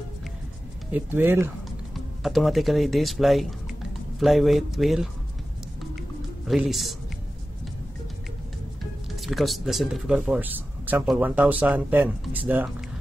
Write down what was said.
It will automatically, this flyweight will release. It's because the centrifugal force. Example, 1010 is the